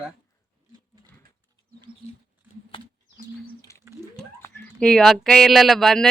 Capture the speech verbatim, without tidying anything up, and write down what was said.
ఇక అక్క ఇళ్ళ బంధం.